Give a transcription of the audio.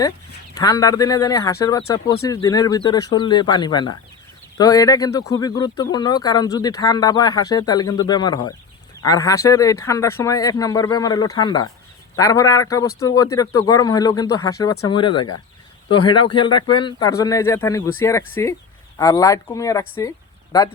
ঠান্ডার দিনে জানি হাঁসের বাচ্চা 25 দিনের ভিতরে শরীরে পানি পায় না। তো এটা কিন্তু খুবই গুরুত্বপূর্ণ, কারণ যদি ঠান্ডা পায় হাঁসের তাহলে কিন্তু বেমার হয়। আর হাঁসের এই ঠান্ডার সময় এক নম্বর বেমার হলো ঠান্ডা। তারপরে আরেকটা বস্তু, অতিরিক্ত গরম হলেও কিন্তু হাঁসের বাচ্চা মরে যায়। তো সেটাও খেয়াল রাখবেন। তার জন্য এই যে এখানে গুছিয়ে রাখছি আর লাইট কমিয়ে রাখছি। রাত।